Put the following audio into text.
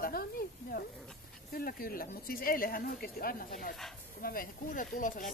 No niin. Joo. Kyllä. Mutta siis eilenhän oikeasti Anna sanoi, että kun mä vein sen 6 ulos ja.